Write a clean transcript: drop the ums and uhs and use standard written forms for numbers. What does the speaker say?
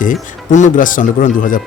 পূর্ণগ্রাস চন্দ্রগ্রহণ।